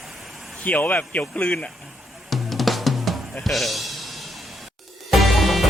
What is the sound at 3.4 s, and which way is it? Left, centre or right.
Speech, centre.